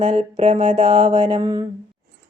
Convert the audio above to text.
നൽപ്രമദാവനം.